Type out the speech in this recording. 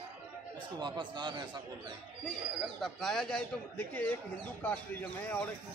उसको वापस ला रहे हैं, ऐसा बोल रहे हैं। नहीं, अगर दफनाया जाए तो देखिए, एक हिंदू कास्टिज्म है और एक।